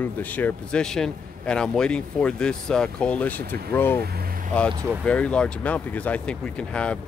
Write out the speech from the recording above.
The shared position, and I'm waiting for this coalition to grow to a very large amount, because I think we can have